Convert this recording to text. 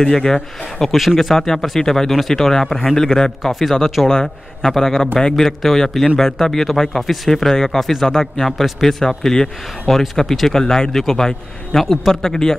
दिया गया है और कुशन के साथ यहाँ पर सीट है भाई, दोनों सीट। और यहाँ पर हैंडल ग्रैब काफ़ी ज़्यादा चौड़ा है, यहाँ पर अगर आप बैग भी रखते हो या पिलियन बैठता भी है तो भाई काफ़ी सेफ रहेगा, काफ़ी ज़्यादा यहाँ पर स्पेस है आपके लिए। और इसका पीछे का लाइट देखो भाई, यहाँ ऊपर तक दिया।